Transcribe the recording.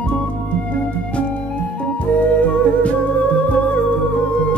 (no speech)